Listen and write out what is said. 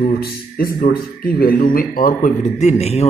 Goods की value में और कोई वृद्धि नहीं।